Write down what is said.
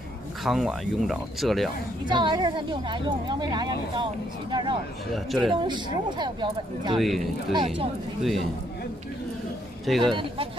看管用着这料。你照完事儿它没有啥用，要为啥让你照？你随便照。是啊，这东西实物才有标本的价值。对对对，这个。